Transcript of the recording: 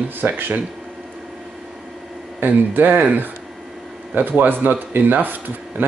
Section, and then that was not enough to, and